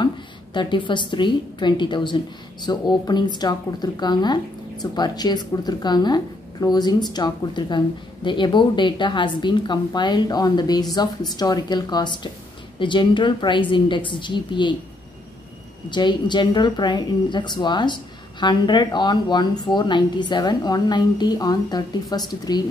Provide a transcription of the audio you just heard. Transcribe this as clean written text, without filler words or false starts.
On 31st 3 20,000. So opening stock கொடுத்துருக்காங்க, so purchase கொடுத்துருக்காங்க, closing stock கொடுத்துருக்காங்க. The above data has been compiled on the basis of historical cost. The general price index GPI, general price index was 100 on 1/4/97, 190 on 31st 3.